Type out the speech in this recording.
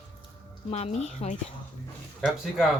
মামি ওই। ক্যাপসিকাম।